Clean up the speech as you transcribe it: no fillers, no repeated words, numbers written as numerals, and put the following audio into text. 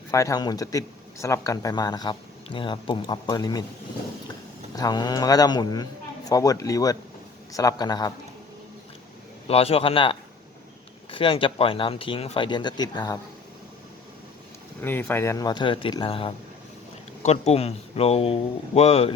ไฟถังหมุนจะติดสลับกันไปมานะครับ นี่ครับปุ่ม upper limit ถังมันก็จะหมุน forward reverse สลับกันนะครับ รอชั่วขณะ เครื่องจะปล่อยน้ำทิ้ง ไฟ drain จะติดนะครับ นี่ไฟ drain water ติดแล้วนะครับ กดปุ่ม lower.